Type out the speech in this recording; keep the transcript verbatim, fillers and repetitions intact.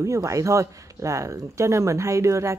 Như vậy thôi, là cho nên mình hay đưa ra.